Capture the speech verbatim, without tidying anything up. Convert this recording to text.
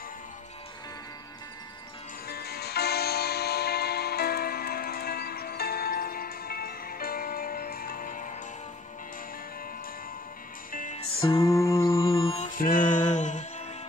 Souffle.